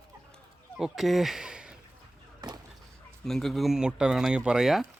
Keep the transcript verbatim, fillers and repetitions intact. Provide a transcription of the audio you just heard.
Okay, നിങ്ങൾക്ക് മുട്ട വേണമെങ്കിൽ പറയാം.